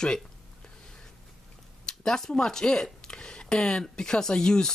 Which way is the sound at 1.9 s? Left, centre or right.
Centre.